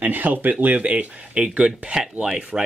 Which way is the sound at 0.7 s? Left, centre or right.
Right.